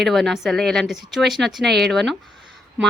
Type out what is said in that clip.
ఏడవను అసలు, ఎలాంటి సిచ్యువేషన్ వచ్చినా ఏడవను.